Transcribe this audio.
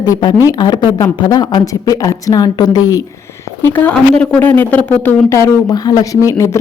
దీపాన్ని ఆర్పేద్దాం పద అని చెప్పి అర్చన అంటుంది. ఇక అందరూ కూడా నిద్రపోతూ ఉంటారు. మహాలక్ష్మి నిద్ర.